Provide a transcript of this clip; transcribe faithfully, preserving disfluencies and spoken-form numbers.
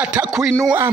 Atakuinua.